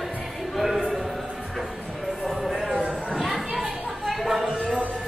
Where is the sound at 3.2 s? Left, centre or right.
Centre.